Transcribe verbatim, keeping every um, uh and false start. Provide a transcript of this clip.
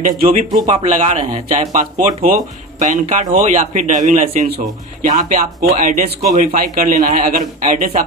जो भी प्रूफ आप लगा रहे हैं, चाहे पासपोर्ट हो, पैन कार्ड हो या फिर ड्राइविंग लाइसेंस हो, यहाँ पे आपको एड्रेस को वेरीफाई कर लेना है। अगर एड्रेस।